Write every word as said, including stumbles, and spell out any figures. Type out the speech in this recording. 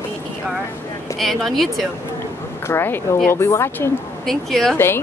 V E R, and on YouTube. Great. Well, yes. We'll be watching. Thank you. Thank